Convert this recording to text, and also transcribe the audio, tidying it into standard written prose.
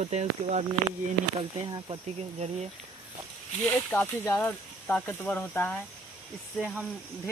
होते हैं, उसके बाद में ये निकलते हैं पत्ती के जरिए। ये एक काफ़ी ज़्यादा ताकतवर होता है, इससे हम।